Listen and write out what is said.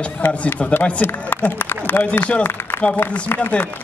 Артистов. Давайте еще раз аплодисменты.